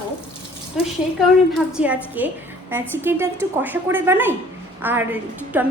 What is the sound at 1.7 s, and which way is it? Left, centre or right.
A woman's voice, centre.